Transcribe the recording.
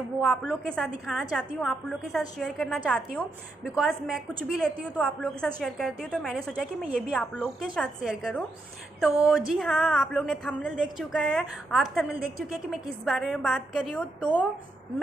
वो आप लोग के साथ दिखाना चाहती हूँ, आप लोग के साथ शेयर करना चाहती हूँ, because मैं कुछ भी लेती हूँ तो आप लोग के साथ शेयर करती हूँ। तो मैंने सोचा कि मैं ये भी आप लोग के साथ शेयर करूँ। तो जी हाँ, आप लोग ने थंबनेल देख चुका है, आप थंबनेल देख चुके हैं कि मैं किस बारे में बात कर रही हूँ। तो।